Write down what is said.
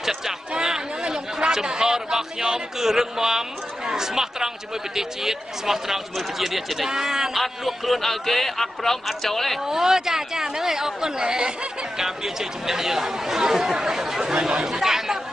ចិត្តចាស់ ចាខ្ញុំខ្លាច ជំហររបស់ខ្ញុំគឺរឹងមាំស្មោះត្រង់ជាមួយប្រទេសជាតិស្មោះត្រង់ជាមួយប្រជារាស្ត្រជានិច្ចអត់លក់ខ្លួនឲ្យគេអត់ព្រមអត់ចូលទេ អូចាចាហ្នឹងហើយអរគុណ។ ការពារជ័យជំនះយើង។